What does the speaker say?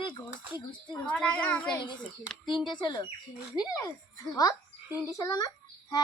ঘষতে ঘষতে ঘষতে ঘষতে গেছে। তিনটে ছিল বল, তিনটে ছিল না? হ্যাঁ।